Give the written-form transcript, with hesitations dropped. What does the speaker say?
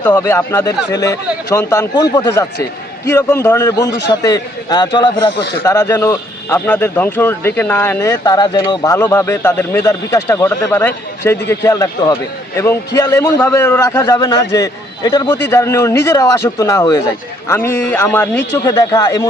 হবে আপনাদের ছেলে সন্তান কোন পথে যাচ্ছে, কীরকম ধরনের বন্ধুর সাথে চলাফেরা করছে, তারা যেন আপনাদের ধ্বংস ডেকে না আনে, তারা যেন ভালোভাবে তাদের মেধার বিকাশটা ঘটাতে পারে সেই দিকে খেয়াল রাখতে হবে। এবং খেয়াল এমনভাবে রাখা যাবে না যে এটার প্রতি যেন নিজেরাও আসক্ত না হয়ে যায়। আমি আমার নিজ চোখে দেখা এমন।